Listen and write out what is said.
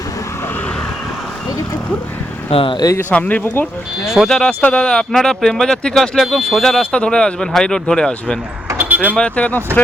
এই যে পুকুর। হ্যাঁ, এই যে সামনেই পুকুর, সোজা রাস্তা দাদা। আপনারা প্রেমবাজার থেকে আসলে একদম সোজা রাস্তা ধরে আসবেন, হাই রোড ধরে আসবেন। প্রেমবাজার থেকে একদম।